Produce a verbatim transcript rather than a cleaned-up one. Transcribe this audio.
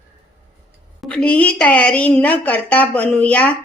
कुठलीही तयारी न करता बनवूया.